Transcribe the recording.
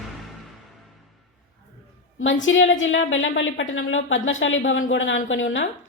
మంచిర్యాల జిల్లా బెల్లంపల్లి పట్టణంలో పద్మశాలి భవన్ గోడను ఆనుకొని ఉన్న